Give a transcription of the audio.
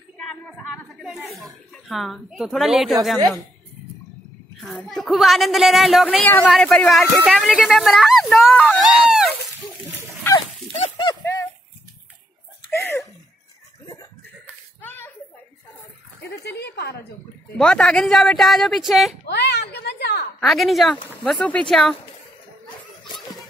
हाँ तो थोड़ा लेट हो गया हम लोग। हाँ तो खूब आनंद ले रहे हैं लोग, नहीं है हमारे परिवार के फैमिली के मेंबर। नो इधर चलिए पारा जो कुत्ते। बहुत आगे नहीं जाओ बेटा, आ जाओ पीछे। ओए आगे मत जाओ, आगे नहीं जाओ, बस पीछे आओ।